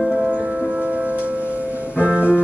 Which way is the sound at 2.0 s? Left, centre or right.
Right.